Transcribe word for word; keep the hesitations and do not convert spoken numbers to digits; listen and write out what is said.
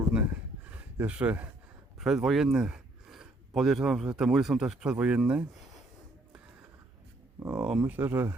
Różne jeszcze przedwojenne. Podejrzewam, że te mury są też przedwojenne. No, myślę, że